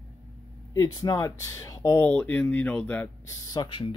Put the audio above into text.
It's not all in, you know, that suction.